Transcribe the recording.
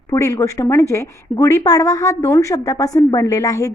पुढील गोष्ट म्हणजे गुढीपाडवा हा दोन शब्दापासून बनलेला आहे.